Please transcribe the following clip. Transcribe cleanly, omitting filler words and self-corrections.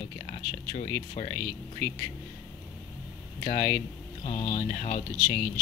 Okay, Asha 08 for a quick guide on how to change.